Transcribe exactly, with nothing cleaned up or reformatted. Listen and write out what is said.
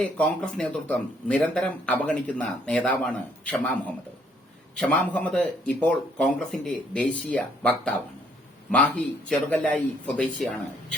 കോൺഗ്രസ് നേതൃത്വം നിരന്തരം അവഗണിക്കുന്ന നേതാവാണ് ഷമാ മുഹമ്മദ്. ഷമാ മുഹമ്മദ് ഇപ്പോൾ കോൺഗ്രസിന്റെ ദേശീയ വക്താവാണ്. മാഹി ചെറുകല്ലായി സ്വദേശിയാണ്.